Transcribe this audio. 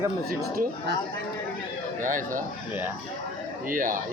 62 yeah sir. Yeah.